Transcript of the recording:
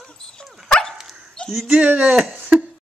You did it!